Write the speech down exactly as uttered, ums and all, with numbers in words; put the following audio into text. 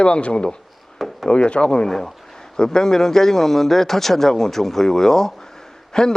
방 정도. 여기가 조금 있네요. 그 백미러는 깨진 건 없는데 터치한 자국은 좀 보이고요. 휀다.